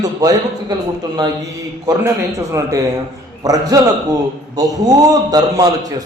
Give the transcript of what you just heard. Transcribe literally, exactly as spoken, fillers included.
భయభక్తి కలిగి ఉంటున్న ఈ కొర్నేలు ఏం చేస్తున్నాడంటే ప్రజలకు బహు ధర్మాలు చేస్తున్నాడు.